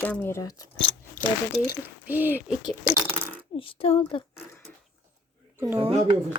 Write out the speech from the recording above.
Yere atıp. Yere değil. 1, 2, 3. İşte oldu. Bunu Ne yapıyorsun?